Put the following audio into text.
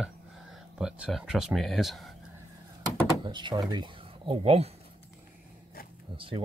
But trust me, it is. Let's try the old one and see what.